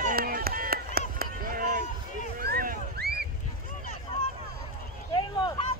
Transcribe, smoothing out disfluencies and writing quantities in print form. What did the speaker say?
Caleb.